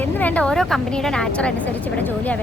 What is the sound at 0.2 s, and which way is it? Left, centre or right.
A woman's voice, centre.